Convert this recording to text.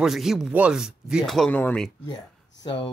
He was the clone army. Yeah. So.